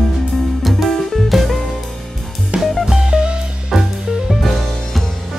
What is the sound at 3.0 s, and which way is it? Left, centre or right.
Music, right.